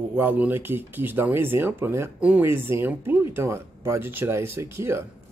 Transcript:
O aluno aqui quis dar um exemplo, né? Um exemplo, então, ó, pode tirar isso aqui, ó.